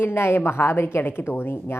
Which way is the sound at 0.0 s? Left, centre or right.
Left.